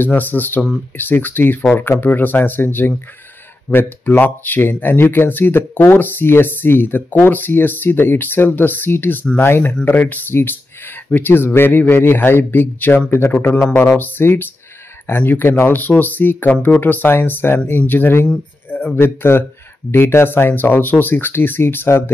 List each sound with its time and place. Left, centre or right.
0.0 s speech: left
13.4 s speech: left
13.9 s speech: left
18.7 s a sound: left
18.9 s speech: left